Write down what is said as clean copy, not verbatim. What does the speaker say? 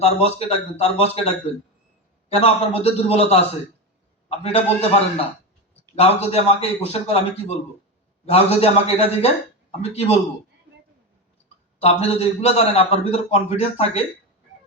তার বসকে ডাকবেন, তার বসকে ডাকবেন। কেন? আপনার মধ্যে দুর্বলতা আছে, আপনি এটা বলতে পারেন না। গ্রাহক যদি আমাকে এই কোশ্চেন করে আমি কি বলবো, গ্রাহক যদি আমাকে এটা দিকে আমি কি বলবো? তো আপনি যদি এগুলো জানেন, আপনার ভিতরে কনফিডেন্স থাকে।